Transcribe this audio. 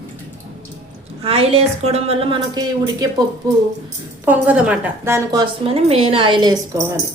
Oil వేసుకోవడం వల్ల మనకి ఉడికే పప్పు పొంగదన్నమాట. దానికోసమని మెయిన్ ఆయిల్ వేసుకోవాలి.